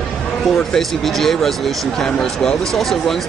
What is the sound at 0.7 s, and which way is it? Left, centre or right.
Speech, centre.